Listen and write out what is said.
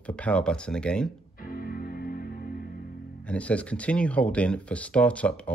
For power button again. And it says continue holding for startup.